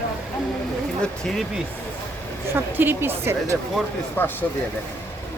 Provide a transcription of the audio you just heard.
কিন্তু three piece. সব three piece set. এই যে 4 পিস 500 দিয়ে দেখেন।